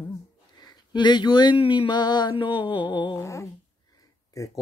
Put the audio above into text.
Leyó en mi mano. Que.